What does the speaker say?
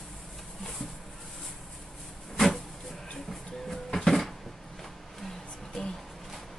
Nah, seperti ini.